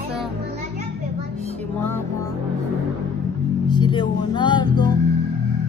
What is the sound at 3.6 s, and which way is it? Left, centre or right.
Speech, centre.